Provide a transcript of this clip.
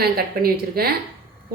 Cut பண்ணி வச்சுருக்கேன்.